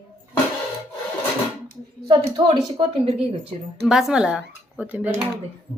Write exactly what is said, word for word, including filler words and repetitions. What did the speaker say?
स्वाती, थोडीशी कोथिंबीर घे ग चिरून. बास मला कोथिंबीर. राहू दे.